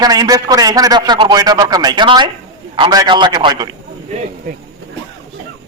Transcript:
এখানে ইনভেস্ট করে এখানে ব্যবসা করবো, এটা দরকার নাই। কেন হয়? আমরা এক আল্লাহকে ভয় করি।